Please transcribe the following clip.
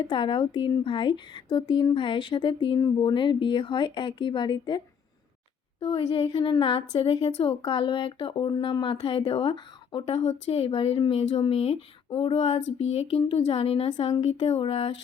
তারাও তিন ভাই। তো তিন ভাইয়ের সাথে তিন বোনের বিয়ে হয় একই বাড়িতে। তো ওই যে এখানে নাচছে দেখেছো, কালো একটা ওড়না মাথায় দেওয়া, ওটা হচ্ছে এই বাড়ির মেজো মেয়ে। ওরও আজ বিয়ে, কিন্তু জানি না সঙ্গীতে ওরা।